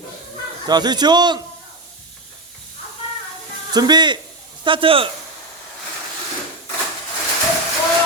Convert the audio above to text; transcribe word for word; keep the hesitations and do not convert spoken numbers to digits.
자, switch on! 준비, 스타트!